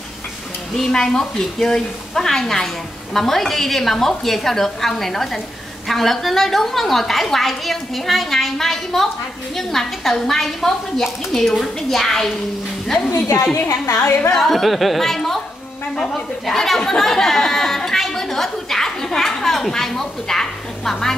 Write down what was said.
Đi mai mốt về chơi có 2 ngày à, mà mới đi đi mà mốt về sao được. Ông này nói thằng Lực nó nói đúng, nó ngồi cãi hoài yên thì 2 ngày mai với mốt, nhưng mà cái từ mai với mốt nó dài, nó nhiều, nó dài lắm. Giống như dài như hạn nợ vậy phải không? Mai mốt, mai mốt tôi trả, chứ đâu có nói là 2 bữa nữa tôi trả thì khác phải không? Mai mốt tôi trả, mà mai.